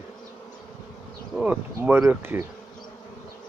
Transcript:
От моряки.